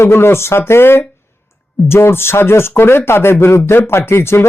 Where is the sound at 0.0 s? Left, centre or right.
Left.